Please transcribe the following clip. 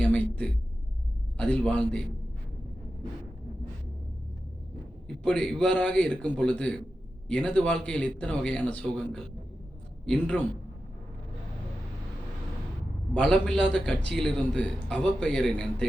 அமைத்து அதில் வாழ்ந்தேன். இப்படி இவ்வாறாக இருக்கும் பொழுது எனது வாழ்க்கையில் எத்தனை வகையான சோகங்கள். இன்றும் பலமில்லாத கட்சியிலிருந்து அவப்பெயரை நான்.